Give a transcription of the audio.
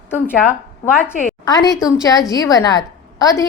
तुमच्या वाचे आणि तुमच्या जीवनात अधिक.